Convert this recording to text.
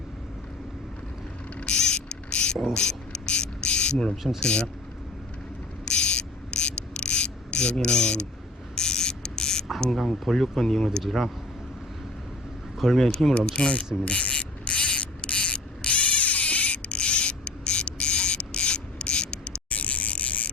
어우, 힘을 엄청 쓰네요. 여기는 한강 본류권 잉어들이라 걸면 힘을 엄청나게 씁니다.